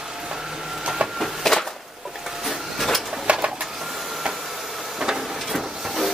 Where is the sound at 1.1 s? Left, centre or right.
Centre.